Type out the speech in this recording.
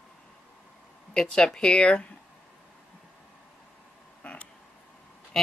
It's up here.